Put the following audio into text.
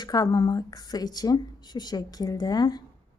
Kalmaması için şu şekilde.